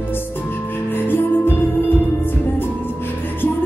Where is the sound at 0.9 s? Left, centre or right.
Left.